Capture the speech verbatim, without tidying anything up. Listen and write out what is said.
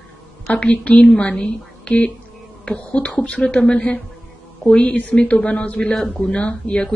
आप यकीन माने कि बहुत खूबसूरत अमल है, कोई इसमें तौबा नौज़ुबिल्लाह गुनाह या कोई।